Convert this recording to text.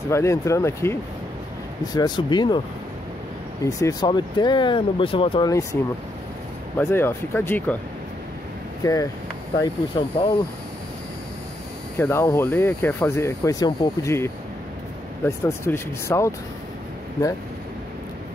Você vai entrando aqui e você vai subindo e você sobe até no observatório lá em cima. Mas aí, ó, fica a dica, ó. Quer tá aí por São Paulo, quer dar um rolê, quer conhecer um pouco da estância turística de Salto, né?